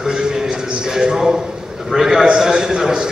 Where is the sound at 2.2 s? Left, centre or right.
Centre.